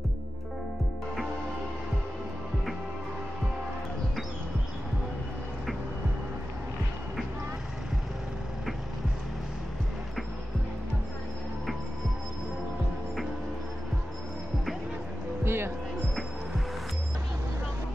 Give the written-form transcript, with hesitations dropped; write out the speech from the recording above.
Iya.